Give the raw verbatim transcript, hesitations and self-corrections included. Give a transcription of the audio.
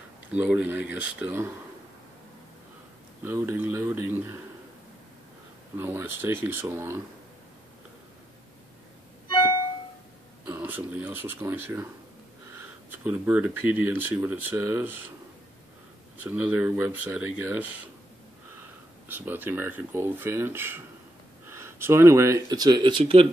Loading, I guess, still. Loading, loading. I don't know why it's taking so long. Oh, something else was going through. Let's put a Birdipedia and see what it says. It's another website, I guess. It's about the American goldfinch. So anyway, it's a it's a good.